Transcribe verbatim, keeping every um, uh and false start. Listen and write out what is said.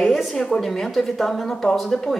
Esse recolhimento evitar a menopausa depois.